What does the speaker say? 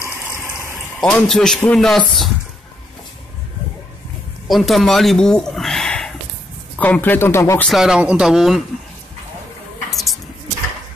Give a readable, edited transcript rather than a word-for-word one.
Und wir sprühen das unter Malibu, komplett unter Rockslider und Unterboden.